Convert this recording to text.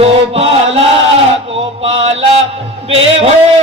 Gopala Gopala.